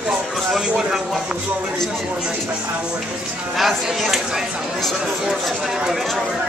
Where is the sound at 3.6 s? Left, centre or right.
Centre.